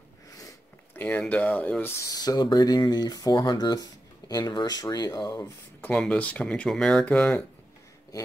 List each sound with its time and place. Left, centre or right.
1.0 s speech: left
2.1 s speech: left
5.9 s speech: centre